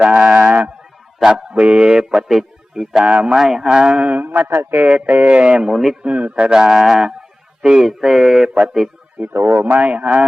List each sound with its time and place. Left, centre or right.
0.0 s a sound: right
1.2 s music: centre
3.0 s a man's voice: right
3.3 s music: centre; by 4.4 s right
4.4 s a man's voice: right
5.0 s a man's voice: right; by 6.0 s centre
6.0 s music: right
7.6 s speech: centre
7.9 s music: centre
8.5 s a man's voice: centre
9.3 s a man's voice: right
9.7 s a man's voice: right